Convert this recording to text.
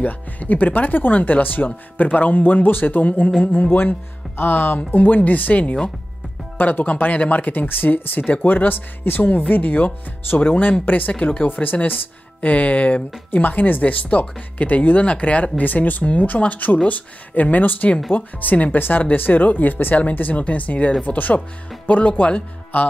Y prepárate con antelación, prepara un buen boceto, un buen diseño para tu campaña de marketing. Si te acuerdas, hice un vídeo sobre una empresa que lo que ofrecen es imágenes de stock que te ayudan a crear diseños mucho más chulos en menos tiempo, sin empezar de cero y especialmente si no tienes ni idea de Photoshop. Por lo cual,